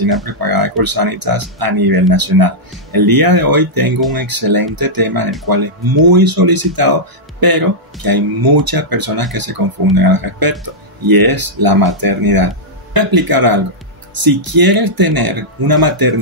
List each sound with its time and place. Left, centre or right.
0.5 s speech: right